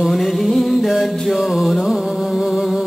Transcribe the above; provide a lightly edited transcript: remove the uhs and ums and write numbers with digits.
این دجالان.